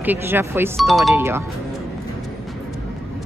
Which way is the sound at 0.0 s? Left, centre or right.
Centre.